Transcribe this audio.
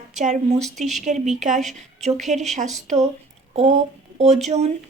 বাচ্চার মস্তিষ্কের বিকাশ, চোখের স্বাস্থ্য ও ওজন।